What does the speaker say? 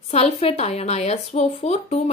sulphate அயனா SO4 2-